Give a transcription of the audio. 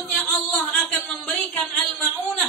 Allah akan memberikan al-ma'unah.